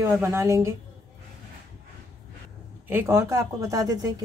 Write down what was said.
और बना लेंगे। एक और का आपको बता देते हैं कि।